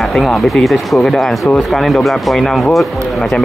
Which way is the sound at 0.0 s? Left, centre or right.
Centre.